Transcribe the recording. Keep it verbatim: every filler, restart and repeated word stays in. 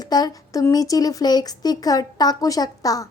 तर तुम्ही chilli flakes, तिखट टाकू शकता.